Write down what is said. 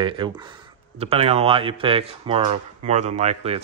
Depending on the lot you pick, more than likely it's